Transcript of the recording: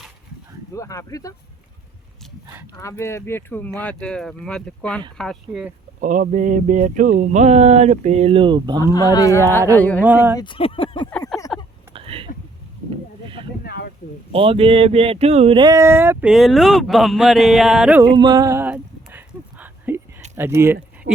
જો સાંભળ્યું તો આ બે બેઠું મધ મધ કોણ ખાશે? ઓ બે બેઠું મધ, પેલું ભમરિયારું મધ. ઓ બે બેઠું રે પેલું ભમરિયારું મધ. હજી.